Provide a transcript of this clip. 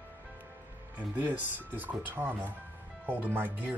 And this is Cortana holding my gear.